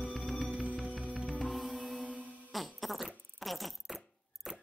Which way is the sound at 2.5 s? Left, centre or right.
Centre.